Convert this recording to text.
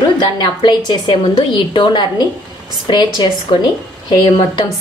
దాన్ని అప్లై చేసే ముందు ఈ టోనర్ని స్ప్రే చేసుకొని హెయిర్ మొత్తం.